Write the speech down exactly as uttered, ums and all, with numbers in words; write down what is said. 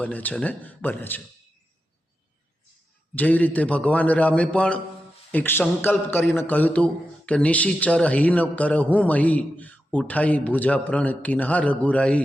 બને છે ને બને છે. જેવી રીતે ભગવાન રામે પણ એક સંકલ્પ કરીને કહ્યું હતું કે નિશિચર હીન કરહું મહી, ઉઠાઈ ભુજા પ્રણ કિન્હા રઘુરાઈ.